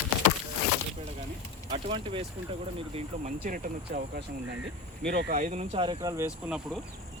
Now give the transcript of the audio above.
గొర్రె పేడ కానీ అటువంటి వేసుకుంటే కూడా మీకు దీంట్లో మంచి రిటర్న్ వచ్చే అవకాశం ఉందండి. మీరు ఒక 5 నుంచి 6 ఎకరాలు వేసుకున్నప్పుడు.